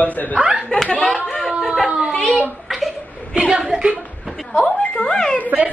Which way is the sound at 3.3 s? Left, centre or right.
Right.